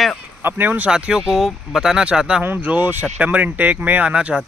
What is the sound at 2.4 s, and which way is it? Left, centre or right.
Speech, right.